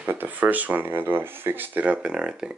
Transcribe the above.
But the first one, even though I fixed it up and everything,